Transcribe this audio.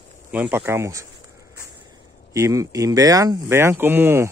No empacamos. Y vean cómo.